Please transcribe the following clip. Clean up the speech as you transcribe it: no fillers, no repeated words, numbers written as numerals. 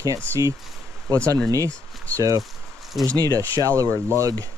Can't see what's underneath, so you just need a shallower lug.